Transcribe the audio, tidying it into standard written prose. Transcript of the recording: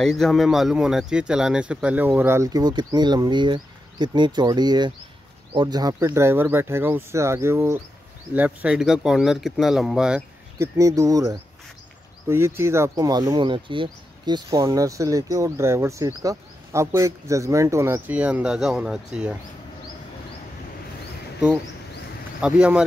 Size हमें मालूम होना चाहिए चलाने से पहले ओवरऑल कि वो कितनी लंबी है, कितनी चौड़ी है, और जहाँ पे ड्राइवर बैठेगा उससे आगे वो लेफ़्ट साइड का कॉर्नर कितना लंबा है, कितनी दूर है। तो ये चीज़ आपको मालूम होना चाहिए कि इस कॉर्नर से लेके और ड्राइवर सीट का आपको एक जजमेंट होना चाहिए, अंदाज़ा होना चाहिए। तो अभी हमारे